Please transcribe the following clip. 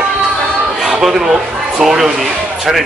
幅の増量にチャレン。